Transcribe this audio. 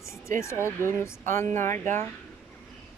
Stres olduğunuz anlarda.